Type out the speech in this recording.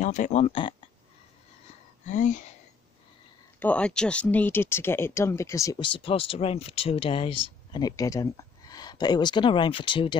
of it, wasn't it? Eh? But I just needed to get it done because it was supposed to rain for 2 days and it didn't. But it was going to rain for 2 days.